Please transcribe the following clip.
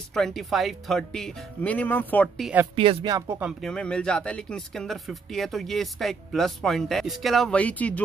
25, 30, minimum 40 FPS भी आपको कंपनियों में मिल जाता है, लेकिन इसके अंदर 50 है, तो ये इसका एक प्लस पॉइंट है। इसके अलावा वही चीज जो